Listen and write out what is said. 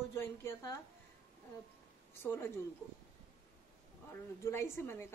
Join किया था 16 जून को और जुलाई से मैंने।